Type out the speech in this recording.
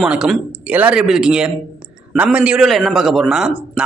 வணக்கம். எல்லோரும் எப்படி இருக்கீங்க? நம்ம இந்த வீடியோவில் என்ன பார்க்க போகிறோம்னா,